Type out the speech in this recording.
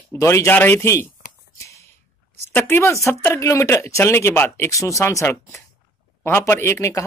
दौड़ी जा रही थी। तकरीबन 70 किलोमीटर चलने के बाद एक सुनसान सड़क, वहां पर एक ने कहा।